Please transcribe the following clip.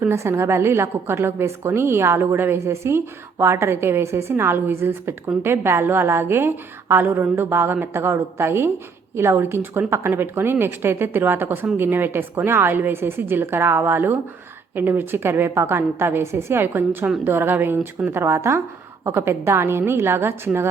ఉన్న శనగబ్యాళ్ళు ఇలా కుక్కర్లోకి వేసుకొని ఈ ఆలు కూడా వేసేసి వాటర్ అయితే వేసేసి 4 విజిల్స్ పెట్టుకుంటే బ్యాళ్ళు అలాగే ఆలు రెండు బాగా మెత్తగా ఉడుకుతాయి. ఇలా ఉడికించుకొని పక్కన పెట్టుకొని నెక్స్ట్ అయితే తిరువాత కోసం గిన్నె పెట్టేసుకొని ఆయిల్ వేసేసి జీలకర్ర, ఆవాలు, ఎండుమిర్చి, కరివేపాకు అంతా వేసేసి అవి కొంచెం దూరగా వేయించుకున్న తర్వాత ఒక పెద్ద ఆనియన్ ఇలాగా చిన్నగా